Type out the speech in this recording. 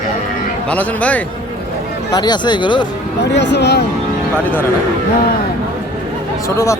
ভালো আছেন ভাই? বাড়ি আছে এই গরুর? বাড়ি আছে ভাই। বাড়ি ধরে না? হ্যাঁ। ছোট।